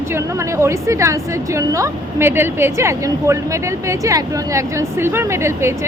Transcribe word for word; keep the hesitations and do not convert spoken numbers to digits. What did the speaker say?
জন্য, মানে ওড়িশি ডান্সের জন্য মেডেল পেয়েছে। একজন গোল্ড মেডেল পেয়েছে, একজন একজন সিলভার মেডেল পেয়েছে।